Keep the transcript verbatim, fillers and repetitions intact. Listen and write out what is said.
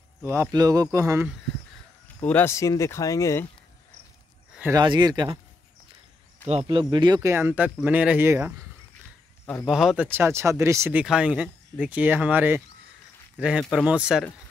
तो आप लोगों को हम पूरा सीन दिखाएंगे राजगीर का, तो आप लोग वीडियो के अंत तक बने रहिएगा और बहुत अच्छा अच्छा दृश्य दिखाएंगे। देखिए हमारे रहे प्रमोद सर।